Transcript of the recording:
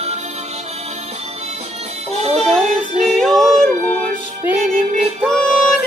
O da özlüyormuş benim bir tanem.